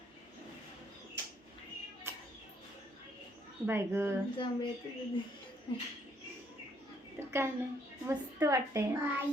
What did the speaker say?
Bye ग. जांभळे. तर काय नाही, मस्त वाटतंय.